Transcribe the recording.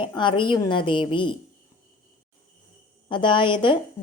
അറിയുന്ന ദേവി. അതായത്